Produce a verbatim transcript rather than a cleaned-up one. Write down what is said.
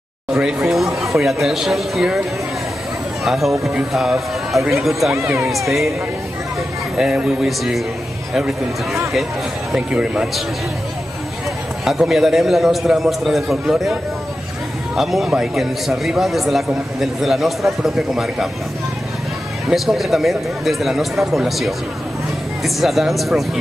Grateful for your attention here. I hope you have a really good time here in Spain, and we wish you everything to you, okay? Thank you very much. Acomiadarem la nostra mostra del folklore amb un ball que ens arriba des de la, com- des de la nostra pròpia comarca. Més concretament, des de la nostra població. This is a dance from here.